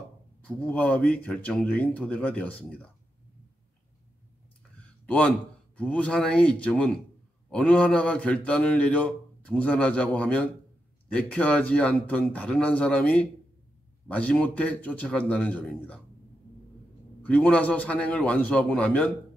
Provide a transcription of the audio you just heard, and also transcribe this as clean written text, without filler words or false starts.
부부화합이 결정적인 토대가 되었습니다. 또한 부부 산행의 이점은 어느 하나가 결단을 내려 등산하자고 하면 내켜하지 않던 다른 한 사람이 마지못해 쫓아간다는 점입니다. 그리고 나서 산행을 완수하고 나면